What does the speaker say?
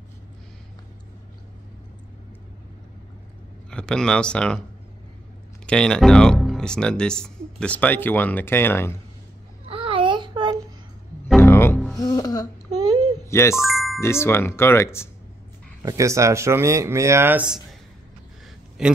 Open mouth, Sarah. Canine. No, it's not this. The spiky one, the canine. Ah, this one. No. Yes, this one, correct. Okay, Sarah, show me Mia's.